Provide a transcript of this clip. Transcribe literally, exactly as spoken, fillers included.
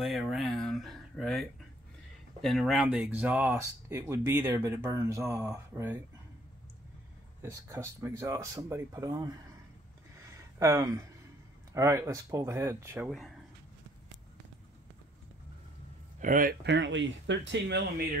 Way around, right? Then around the exhaust, it would be there, but it burns off, right? This custom exhaust somebody put on. Um, all right, let's pull the head, shall we? All right, apparently thirteen millimeter.